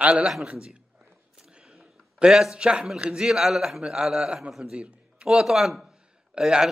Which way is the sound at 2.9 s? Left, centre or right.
Centre.